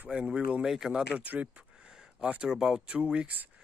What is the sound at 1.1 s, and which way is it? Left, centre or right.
Speech, right.